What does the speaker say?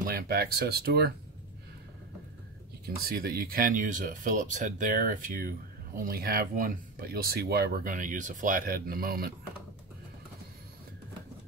Lamp access door. You can see that you can use a Phillips head there if you only have one, but you'll see why we're going to use a flathead in a moment.